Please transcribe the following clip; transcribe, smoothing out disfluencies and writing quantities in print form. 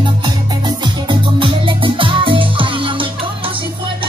No quiere, pero se quiere comer el equipaje. Báilame como si fuera.